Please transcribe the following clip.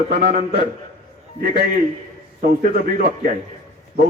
सणानंतर जे काही संस्थेचं ब्रीद वाक्य आहे.